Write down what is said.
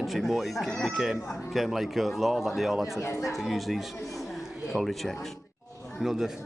It became like a law that they all had to use these colliery checks. You know, the